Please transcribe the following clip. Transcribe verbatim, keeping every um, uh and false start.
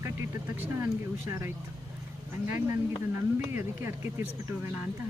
ಕಟ್ಟಿಟ್ಟ ತಕ್ಷಣ ನನಗೆ ಹುಷಾರಾಯಿತು. ಹಂಗಾಗಿ ನನಗಿದು ನಂಬಿ ಅದಕ್ಕೆ ಹರಕೆ ತೀರಿಸ್ಬಿಟ್ಟು ಹೋಗೋಣ ಅಂತ.